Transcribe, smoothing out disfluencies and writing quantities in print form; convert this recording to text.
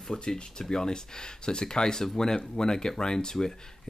Footage, to be honest. So it's a case of when I get round to it.